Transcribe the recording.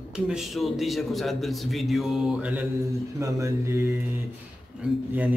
كما شفتوا déjà كنت عدلت فيديو على الحمامة اللي يعني.